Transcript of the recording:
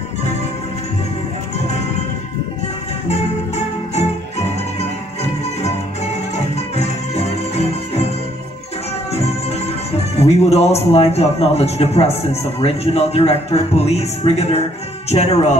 We would also like to acknowledge the presence of Regional Director, Police Brigadier General